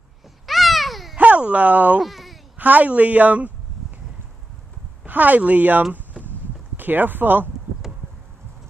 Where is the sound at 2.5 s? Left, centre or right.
Right.